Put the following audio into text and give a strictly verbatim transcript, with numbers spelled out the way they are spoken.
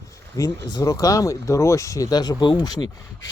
Він з роками дорожчає, навіть беушні.